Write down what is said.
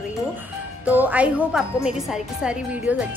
रही हूँ। तो I hope आपको मेरी सारी की सारी वीडियोस।